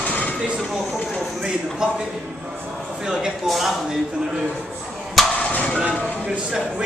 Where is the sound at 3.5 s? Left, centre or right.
Centre.